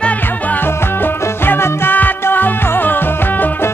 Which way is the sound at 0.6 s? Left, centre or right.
Left.